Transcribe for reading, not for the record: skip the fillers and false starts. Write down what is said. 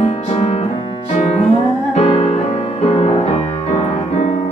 気持ちは。